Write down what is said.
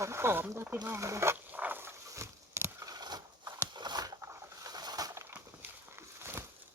ของปลอมเด้อพี่น้องเด้อ